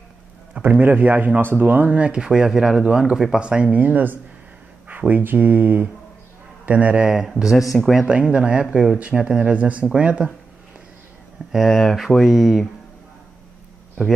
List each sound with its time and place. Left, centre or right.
0.7 s speech: right
2.0 s speech: right
3.3 s speech: centre
3.8 s a man's voice: right
7.1 s speech: centre
8.1 s speech: right
11.5 s speech: centre